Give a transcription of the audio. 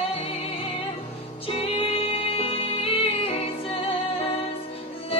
Name, Jesus.